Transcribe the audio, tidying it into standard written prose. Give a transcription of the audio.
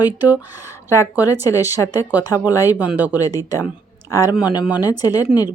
হয়তো রাগ করে ছেলের সাথে কথা বলাই বন্ধ করে দিতাম আর মনে মনে ছেলের।